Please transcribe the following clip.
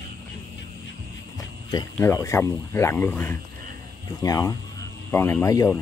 Nó lội xong luôn, nó lặn luôn. Chuột nhỏ, con này mới vô nè.